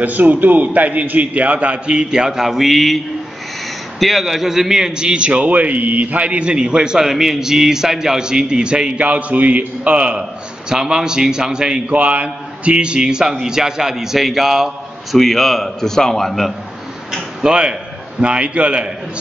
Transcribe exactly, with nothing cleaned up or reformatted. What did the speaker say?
的速度带进去，delta t delta v。第二个就是面积求位移，它一定是你会算的面积，三角形底乘以高除以二，长方形长乘以宽，梯形上底加下底乘以高除以二，就算完了。对，哪一个嘞？